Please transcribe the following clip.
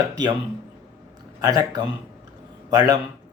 சத்தியம், அடக்கம், வளம்.